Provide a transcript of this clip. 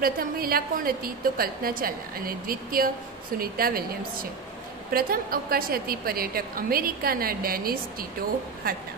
પ્રથમ મહિલા કોણ હતી? તો કલ્પના ચાવલા અને દ્વિતીય સુનિતા વિલિયમ્સ છે. પ્રથમ અવકાશયાત્રી પર્યટક અમેરિકાના ડેનિસ ટીટો હતા.